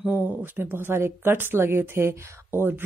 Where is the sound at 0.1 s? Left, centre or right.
Right.